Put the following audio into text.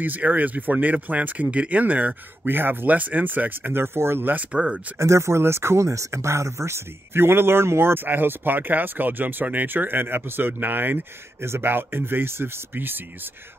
These areas before native plants can get in there, we have less insects and therefore less birds and therefore less coolness and biodiversity. If you want to learn more, I host a podcast called Jumpstart Nature, and episode 9 is about invasive species.